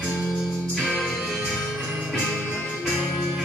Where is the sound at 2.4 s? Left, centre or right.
Centre.